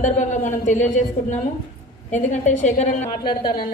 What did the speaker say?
సందర్భంగా మనం తెలియజేసుకుంటున్నాము. ఎందుకంటే శేఖర్ అన్న మాట్లాడతానన్న.